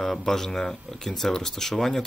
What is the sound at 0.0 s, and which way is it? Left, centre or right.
Speech, centre.